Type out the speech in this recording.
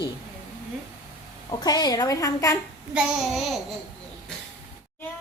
โอเค เดี๋ยวเราไปทำกัน เลย